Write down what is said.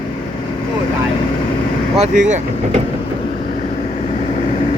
พูดอะไร ว่าทิ้งอ่ะ